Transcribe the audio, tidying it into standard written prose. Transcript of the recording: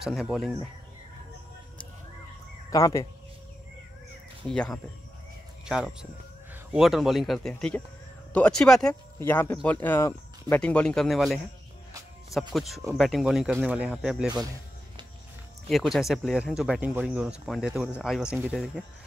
है बॉलिंग में, कहाँ पे? यहाँ पे 4 ऑप्शन है। ओवरटन बॉलिंग करते हैं, ठीक है, तो अच्छी बात है। यहाँ पे बैटिंग बॉलिंग करने वाले हैं, सब कुछ बैटिंग बॉलिंग करने वाले यहाँ पे अवेलेबल हैं। ये कुछ ऐसे प्लेयर हैं जो बैटिंग बॉलिंग दोनों से पॉइंट देते हैं। आई वसीम भी दे देंगे।